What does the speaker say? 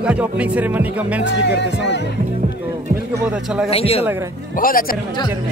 आज opening ceremony का main speaker थे, समझ गए, तो मिलके बहुत अच्छा लगा। कैसा लग रहा है? बहुत अच्छा।